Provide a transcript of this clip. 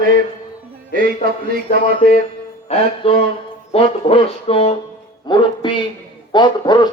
এই তাবলীগ জামাতের একজন পথভ্রষ্ট মুরব্বী, পথভ্রষ্ট।